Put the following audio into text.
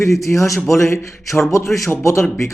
ইতিহাস বলে সর্বত্রই সভ্যতার বিকাশ।